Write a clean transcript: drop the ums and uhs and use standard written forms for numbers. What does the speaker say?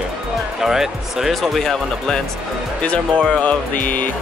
Alright, so here's what we have on the blends. These are more of the